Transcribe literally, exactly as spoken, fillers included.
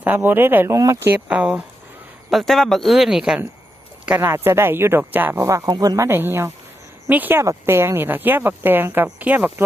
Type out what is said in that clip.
สาวโบได้ได้ลงมาเก็บเอา บักแต่ว่าบักอื้อนี่กัน ก็น่าจะได้อยู่ดอกจ้าเพราะว่าของเพิ่นมาได้เหี่ยว มีแค่บักแตงนี่ล่ะแค่บักแตงกับแค่บักถั่ว